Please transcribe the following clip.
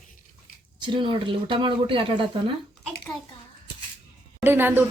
ಚಿನ್ನು ನೋಡ್ರಿ, ಊಟ ಮಾಡ್ಬಿಟ್ಟು ಆಟ ಆಡತ್ತಾನ. ನೋಡಿ, ನಂದು.